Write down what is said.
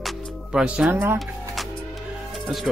By Sandrock. Let's go.